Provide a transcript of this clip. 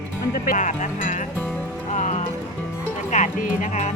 มันจะเป็นตลาดนะคะ อากาศดีนะคะ